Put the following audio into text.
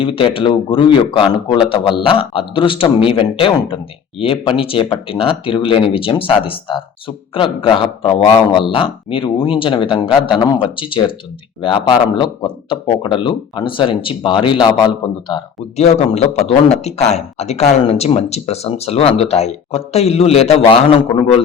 తెలివితేటలు, గురువు యొక్క అనుకూలత వల్ల అదృష్టం మీ వెంటే ఉంటుంది. ఏ పని చేపట్టినా తిరుగులేని విజయం సాధిస్తారు. శుక్రగ్రహ ప్రభావం వల్ల మీరు ఊహించిన విధంగా ధనం వచ్చి చేరుతుంది. వ్యాపారంలో కొత్త పోకడలు అనుసరించి భారీ లాభాలు పొందుతారు. ఉద్యోగంలో పదోన్నతి ఖాయం. అధికారుల నుంచి మంచి ప్రశంసలు అందుతాయి. కొత్త ఇల్లు లేదా వాహనం కొనుగోలు.